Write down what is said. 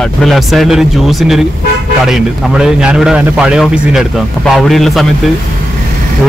ഇവിടെ ലെഫ്റ്റ് സൈഡിൽ ഒരു ജ്യൂസിന്റെ ഒരു കടയുണ്ട്. ഞാനിവിടെ എന്റെ പഴയ ഓഫീസിന്റെ അടുത്താണ്. അപ്പോൾ അവിടെയുള്ള സമയത്ത്.